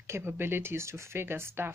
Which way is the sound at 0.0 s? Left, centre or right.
Right.